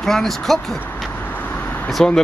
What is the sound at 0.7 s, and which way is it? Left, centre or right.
Vehicle, left.